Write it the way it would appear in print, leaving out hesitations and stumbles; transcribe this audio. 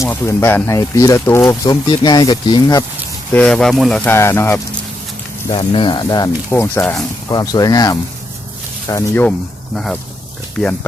งัวพื้นบ้านให้ปีละโตผสมติดง่ายก็จริงครับ แต่ว่ามูลค่าเนาะครับ ด้านเนื้อด้านโครงสร้างความสวยงาม ค่านิยมนะครับก็เปลี่ยนไป